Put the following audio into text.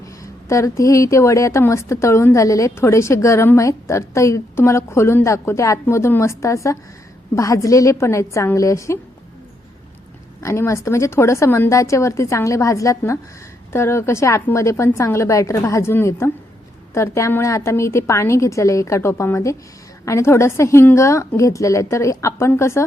तर ते इथे वडे आता मस्त तळून झालेले आहेत, थोडेसे गरम आहेत. तर ते तुम्हाला खोलून दाखवते, आतमधून मस्त असं भाजलेले पण आहेत चांगले असे. आणि मस्त म्हणजे थोडंसं मंद आचेवरती चांगले भाजलात ना तर कसे आतमध्ये पण चांगलं बॅटर भाजून येतं. तर त्यामुळे आता मी इथे पाणी घेतलेलं आहे एका टोपामध्ये आणि थोडंसं हिंग घेतलेलं आहे. तर आपण कसं